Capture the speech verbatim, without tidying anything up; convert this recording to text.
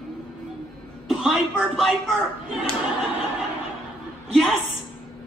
Piper, Piper? Yes?